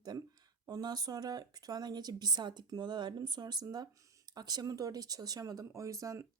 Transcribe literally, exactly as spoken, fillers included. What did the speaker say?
Ondan sonra kütüphaneden gelince bir saatlik mola verdim. Sonrasında akşama doğru hiç çalışamadım. O yüzden.